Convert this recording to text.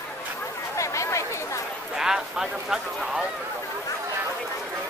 Này máy quay phim à? Dạ, 360 độ.